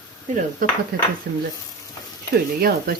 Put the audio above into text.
Biraz da patatesimle şöyle yağda.